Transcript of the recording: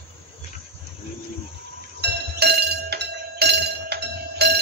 (no speech)